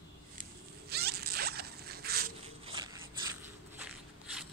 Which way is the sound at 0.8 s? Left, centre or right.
Right.